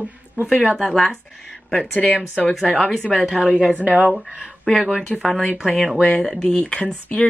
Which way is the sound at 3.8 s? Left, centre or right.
Right.